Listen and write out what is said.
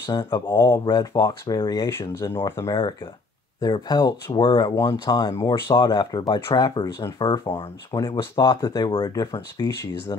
Of all red fox variations in North America. Their pelts were at one time more sought after by trappers and fur farms when it was thought that they were a different species than